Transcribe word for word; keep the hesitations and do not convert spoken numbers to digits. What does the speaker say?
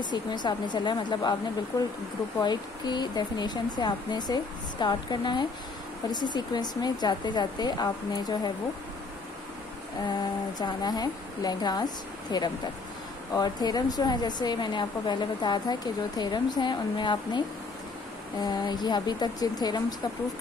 Sequence आपने चला है, मतलब आपने बिल्कुल ग्रुपॉइड की डेफिनेशन से आपने इसे स्टार्ट करना है और इसी सीक्वेंस में जाते जाते आपने जो है वो जाना है लैग्रांज थ्योरम तक। और थ्योरम्स जो हैं, जैसे मैंने आपको पहले बताया था कि जो थ्योरम्स हैं उनमें आपने ये अभी तक जिन थ्योरम्स का प्रूफ।